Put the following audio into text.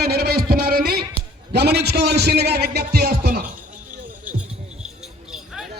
నిర్వహిస్తున్నారని గమనించుకోవాల్సిందిగా విజ్ఞప్తి చేస్తున్నాం.